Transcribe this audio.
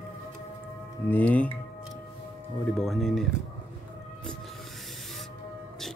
Ini, oh di bawahnya ini ya.